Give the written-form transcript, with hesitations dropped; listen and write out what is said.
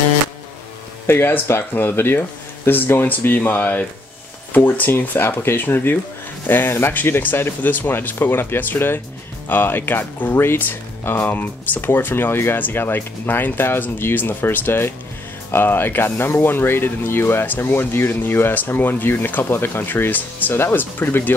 Hey guys, back with another video. This is going to be my 14th application review, and I'm actually getting excited for this one. I just put one up yesterday. It got great support from all you guys. It got like 9,000 views in the first day. It got #1 rated in the US, #1 viewed in the US, #1 viewed in a couple other countries. So that was a pretty big deal.